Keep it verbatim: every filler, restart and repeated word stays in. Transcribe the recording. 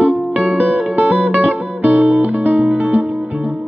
(no speech)